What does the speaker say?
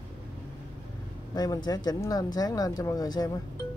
Đây mình sẽ chỉnh lên sáng lên cho mọi người xem.